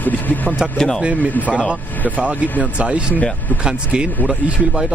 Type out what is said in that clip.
Will ich Blickkontakt aufnehmen mit dem Fahrer. Der Fahrer gibt mir ein Zeichen, du kannst gehen oder ich will weiter.